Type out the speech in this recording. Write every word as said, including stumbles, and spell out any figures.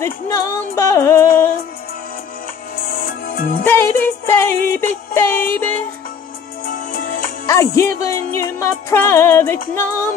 Number. Baby, baby, baby, I've given you my private number.